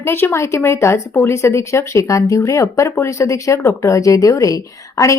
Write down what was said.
घटनेची माहिती मिळताच पोलीस अधीक्षक श्रीकांत धिवरे, अप्पर पोलीस अधीक्षक डॉक्टर अजय देवरे आणि